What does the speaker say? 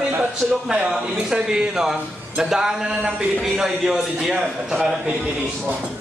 Yung tatsulok na yun, ibig sabihin nun, nadaanan na ng Filipino ideology yan at saka ng Pilipinismo.